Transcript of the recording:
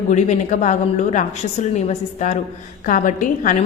గుడి వెనుక భాగంలో రాక్షసులు నివసిస్తారు. కాబట్టి.